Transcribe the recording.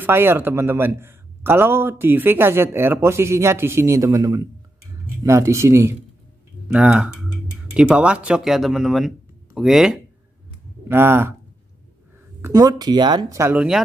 Fire teman-teman. Kalau di VKZR posisinya di sini teman-teman. Nah, di sini. Nah, di bawah jok ya teman-teman. Oke. Nah, kemudian jalurnya